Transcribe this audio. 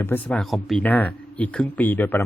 พฤษภาคมปีหน้า อีกครึ่งปีโดยประ